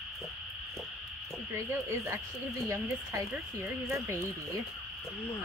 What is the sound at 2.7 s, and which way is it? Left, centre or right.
Speech, right.